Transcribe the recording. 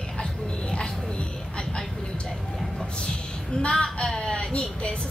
Alcuni oggetti, ecco. Ma niente,